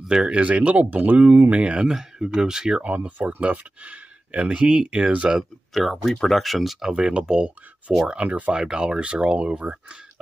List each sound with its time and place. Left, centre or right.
0.1 s speech: right
0.4 s speech: right
1.9 s speech: centre
2.8 s speech: right
5.7 s speech: centre
6.9 s speech: right